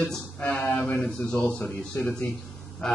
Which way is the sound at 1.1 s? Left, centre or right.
Left.